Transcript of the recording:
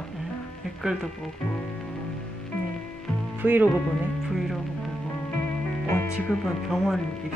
댓글도 보고, 네. 브이로그 보네. 브이로그 보고. 지금은 병원.